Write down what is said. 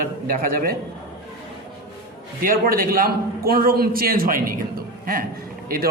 দেখা যাবে। দেওয়ার পরে দেখলাম কোনো রকম চেঞ্জ হয়নি কিন্তু, হ্যাঁ, এতে।